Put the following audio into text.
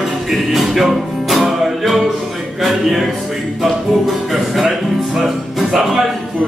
Перейдет Алешиной коллекции, та пуговка хранится за маленькую.